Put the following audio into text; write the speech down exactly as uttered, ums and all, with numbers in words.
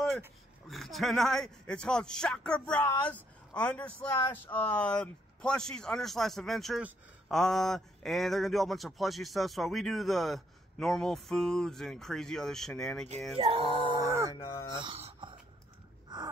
Tonight, it's called Shaka Bras under slash um, plushies under slash adventures. Uh, and they're gonna do a bunch of plushie stuff. So we do the normal foods and crazy other shenanigans yeah. on. Uh,